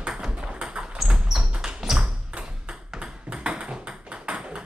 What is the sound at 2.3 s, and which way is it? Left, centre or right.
Ping, right.